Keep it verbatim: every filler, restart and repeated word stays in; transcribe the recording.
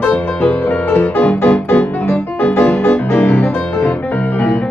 (no speech)